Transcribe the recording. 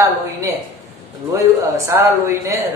લોહીને.